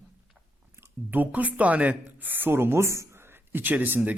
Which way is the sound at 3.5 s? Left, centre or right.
Right.